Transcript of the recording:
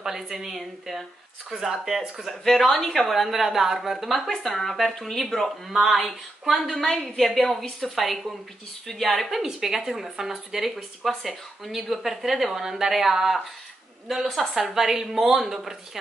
Palesemente. Scusate, scusate, Veronica vuole andare ad Harvard, ma questa non ha aperto un libro mai. Quando mai vi abbiamo visto fare i compiti, studiare? Poi mi spiegate come fanno a studiare questi qua se ogni due per tre devono andare a, non lo so, salvare il mondo praticamente.